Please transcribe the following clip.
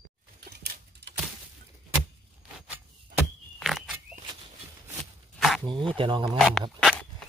มีแต่หน่องามๆ ครับ